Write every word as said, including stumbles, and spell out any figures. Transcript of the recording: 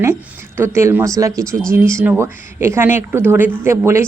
তো তেল মশলা কিছু জিনিস নেবো। এখানে একটু ধরে দিতে বলেই।